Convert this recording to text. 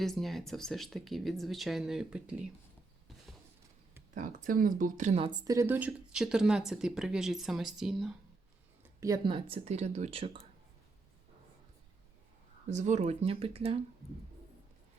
Відрізняється все ж таки від звичайної петлі. Так, це в нас був 13 рядочок, 14 пров'яжіть самостійно. 15 рядочок. Зворотня петля.